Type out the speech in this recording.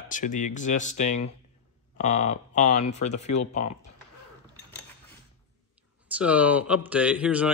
To the existing on for the fuel pump. So update, here's what